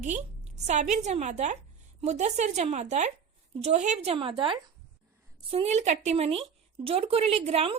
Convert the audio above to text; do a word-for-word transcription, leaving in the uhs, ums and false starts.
ಸಾಬೀರ್ ಜಮಾದಾರ್, ಮುದಸ್ಸರ್ ಜಮಾದಾರ್, ಜೋಹೇಬ್ ಜಮಾದಾರ್, ಸುನೀಲ್ ಕಟ್ಟಿಮನಿ, ಜೋಡ್ಕುರಳಿ ಗ್ರಾಮ.